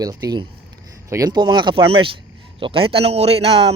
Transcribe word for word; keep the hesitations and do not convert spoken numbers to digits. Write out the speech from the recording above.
Wilting. So yun po mga ka-farmers. So kahit anong uri na